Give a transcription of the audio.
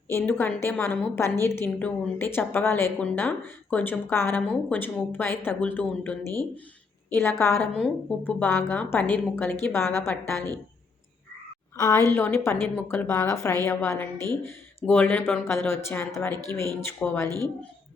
ఎందుకంటే మనము పన్నీర్ తింటూ ఉంటే చప్పగా లేకుండా కొంచెం కారము కొంచెం ఉప్పు అయితే తగులుతూ ఉంటుంది. ఇలా కారము ఉప్పు బాగా పన్నీర్ ముక్కలకి బాగా పట్టాలి. ఆయిల్లోని పన్నీర్ ముక్కలు బాగా ఫ్రై అవ్వాలండి. Golden brown colour వచ్చేంత వరకు వేయించుకోవాలి.